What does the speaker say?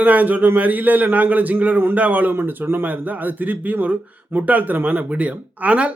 நான் சொன்ன மாதிரி இல்லை இல்லை நாங்களும் சிங்களரும் உண்டா வாழ்வோம் என்று சொன்ன மாதிரி இருந்தால் அது திருப்பியும் ஒரு முட்டாள்தனமான விடயம். ஆனால்